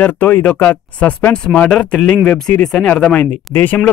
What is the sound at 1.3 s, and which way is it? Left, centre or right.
Speech, centre.